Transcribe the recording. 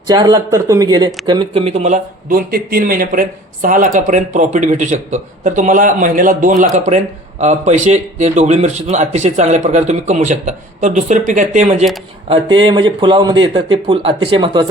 4 लाख तर तुम्ही गेले, कमीत कमी तुम्हाला 2 ते 3 महिन्यापर्यंत 6 लाखापर्यंत प्रॉफिट भेटू शकतो. तर तुम्हाला महिन्याला 2 लाखापर्यंत पैसे ते ढोबळी मिरचीतून अतिशय चांगल्या प्रकारे तुम्ही कमवू शकता. तर दुसरं पीक आहे ते म्हणजे फुलामध्ये येतं. ते फुल अतिशय महत्त्वाचं.